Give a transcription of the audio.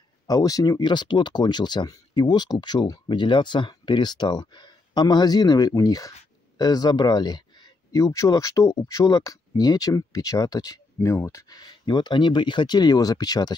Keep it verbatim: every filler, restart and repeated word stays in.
А осенью и расплод кончился, и воск у пчел выделяться перестал. А магазины у них э, забрали. И у пчелок что? У пчелок нечем печатать мед. И вот они бы и хотели его запечатать.